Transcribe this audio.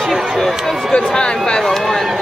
It was a good time, 501.